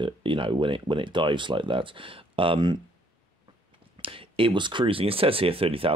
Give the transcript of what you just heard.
You know, when it dives like that. It was cruising. It says here 30,000.